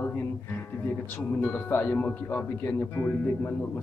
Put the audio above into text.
Hende. Det virker 2 minutter, før jeg må give op igen. Jeg burde lægge mig ned.